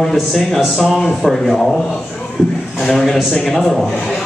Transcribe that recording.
Going to sing a song for y'all, and then we're going to sing another one.